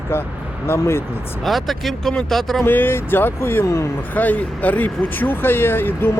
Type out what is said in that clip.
На митниці. А таким коментаторам ми дякуємо. Хай ріпу чухає і думає.